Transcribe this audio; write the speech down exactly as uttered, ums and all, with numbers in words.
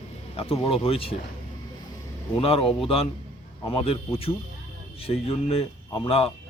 এত বড় হয়েছে, ওনার অবদান আমাদের প্রচুর। সেই জন্যে আমরা।